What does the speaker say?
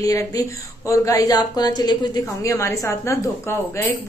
लिए रख दी। और गाइज आपको ना चलिए कुछ दिखाऊंगी, हमारे साथ ना धोखा हो गया एक।